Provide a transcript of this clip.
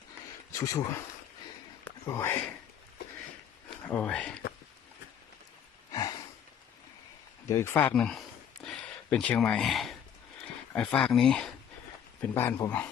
ชูๆ โอ้ย โอ้ย เดี๋ยวอีกฟากหนึ่งเป็นเชียงใหม่ ไอ้ฟากนี้เป็นบ้านผม